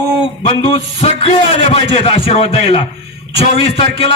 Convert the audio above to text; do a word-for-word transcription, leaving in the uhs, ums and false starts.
बंधू सगळे आले पाहिजेत आशीर्वाद द्यायला चोवीस तारखेला.